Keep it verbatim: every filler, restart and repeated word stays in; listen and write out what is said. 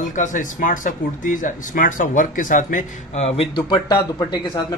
हल्का सा स्मार्ट सा कुर्ती, स्मार्ट सा वर्क के साथ में विद दुपट्टा, दुपट्टे के साथ में।